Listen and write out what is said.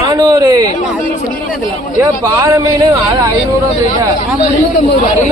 400. ஏ பாறை மீன் அது 500 ரூபா போயிட்டா. 350 ரூபா.